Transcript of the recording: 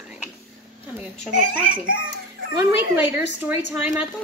I'm having trouble talking. 1 week later, story time at the